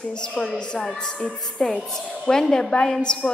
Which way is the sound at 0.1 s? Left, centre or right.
Left.